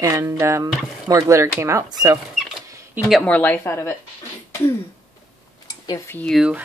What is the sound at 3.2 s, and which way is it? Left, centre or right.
Speech, centre.